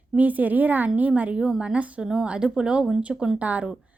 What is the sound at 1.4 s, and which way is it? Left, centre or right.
A woman's voice, centre.